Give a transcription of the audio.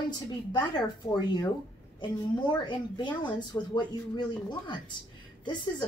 To be better for you and more in balance with what you really want. This is a